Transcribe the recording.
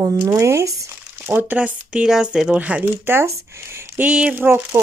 Con nuez, otras tiras de doraditas y